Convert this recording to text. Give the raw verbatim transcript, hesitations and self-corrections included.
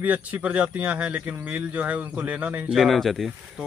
भी अच्छी प्रजातियां हैं, लेकिन मिल जो है उनको लेना नहीं लेना चाहती है। तो।